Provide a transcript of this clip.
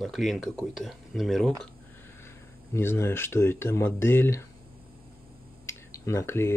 Наклеен какой-то номерок. Не знаю, что это, модель. Наклеен.